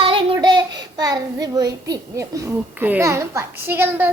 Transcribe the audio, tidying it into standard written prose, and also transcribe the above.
കൂടെ പറന്ന് പോയി തിന്നും. അതാണ് പക്ഷികളുടെ.